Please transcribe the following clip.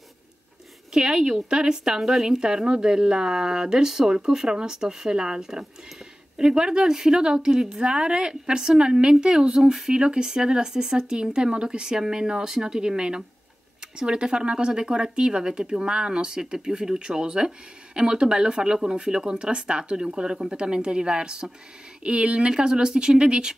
che aiuta restando all'interno del solco fra una stoffa e l'altra. Riguardo al filo da utilizzare, personalmente uso un filo che sia della stessa tinta in modo che si noti di meno. Se volete fare una cosa decorativa, avete più mano, siete più fiduciose, è molto bello farlo con un filo contrastato di un colore completamente diverso. Nel caso dello Stitch in the Ditch.